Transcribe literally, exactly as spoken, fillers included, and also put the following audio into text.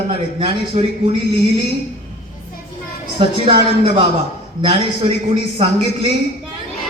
करणार आहे. ज्ञानेश्वरी कुणी लिहिली? सच्चिदानंद बाबा. ज्ञानेश्वरी कुणी सांगितली?